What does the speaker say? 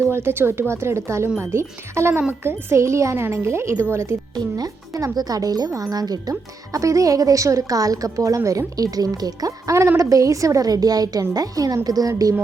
ഇതുപോലത്തെ ചോറ്റുപാത്രം എടുത്താലും മതി. അല്ല നമുക്ക് സെയിൽ ചെയ്യാനാണെങ്കിൽ ഇതുപോലത്തെ പിന്നെ നമുക്ക് കടയിൽ വാങ്ങാൻ കിട്ടും. അപ്പോൾ ഇത് ഏകദേശം ഒരു 1/4 കപ്പോളം വരും ഈ ഡ്രീം കേക്ക്. അങ്ങനെ നമ്മുടെ ബേസ് ഇവിടെ റെഡി ആയിട്ടുണ്ട്. ഇനി നമുക്കിത്.